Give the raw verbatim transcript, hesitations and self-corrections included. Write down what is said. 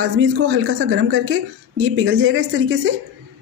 लाजमी इसको हल्का सा गर्म करके ये पिघल जाएगा इस तरीके से।